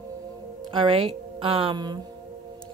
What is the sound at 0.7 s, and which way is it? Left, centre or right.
Speech, right.